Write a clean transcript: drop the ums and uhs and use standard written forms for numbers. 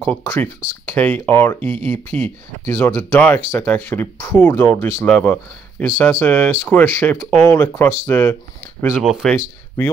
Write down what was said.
Called Kreep, Kreep. These are the dikes that actually poured all this lava. It has a square shaped all across the visible face. We